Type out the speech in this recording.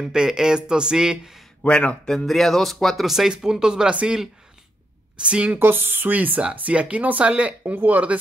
Esto sí, bueno, tendría 2, 4, 6 puntos Brasil, 5 Suiza. Si aquí no sale un jugador de